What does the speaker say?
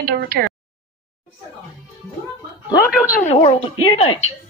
Into repair. Logos of the world, unite!